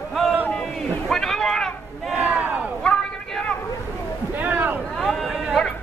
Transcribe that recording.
Ponies! When do we want them? Now! Where are we going to get them? Now!